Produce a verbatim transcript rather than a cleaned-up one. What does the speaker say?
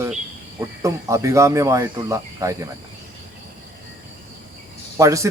ഒട്ടും അഭികാമ്യമായിട്ടുള്ള കാര്യമല്ല. പഴശ്ശി.